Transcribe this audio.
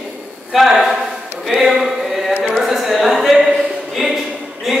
Hach. Ok, antebrazo hacia adelante. Ich, ni.